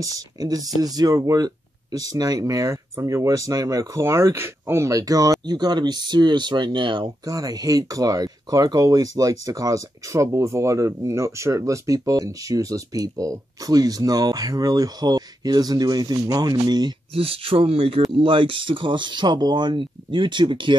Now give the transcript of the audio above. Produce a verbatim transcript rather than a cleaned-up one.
And this is your worst nightmare from your worst nightmare, Clark. Oh my god, you gotta be serious right now. God, I hate Clark. Clark always likes to cause trouble with a lot of no shirtless people and shoesless people. Please no, I really hope he doesn't do anything wrong to me. This troublemaker likes to cause trouble on YouTube accounts.